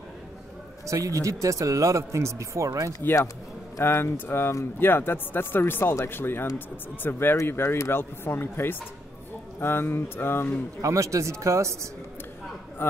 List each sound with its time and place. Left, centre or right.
0.8 s speech: right
3.8 s speech: left
8.0 s speech: left
10.8 s speech: right